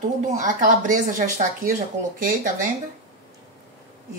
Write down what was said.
Tudo, a calabresa já está aqui, eu já coloquei, tá vendo? E